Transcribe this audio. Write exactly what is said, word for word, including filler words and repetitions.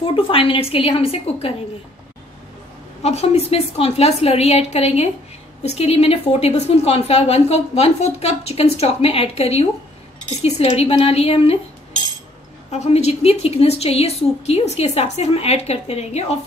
Four to five minutes के लिए हम इसे कुक करेंगे। अब हम इसमें cornflour slurry add करेंगे। उसके लिए मैंने four tablespoon cornflour one cup one fourth cup chicken stock में ऐड करी हूँ। इसकी स्लरी बना ली है हमने। अब हमें जितनी थिकनेस चाहिए सूप की उसके हिसाब से हम ऐड करते रहेंगे और।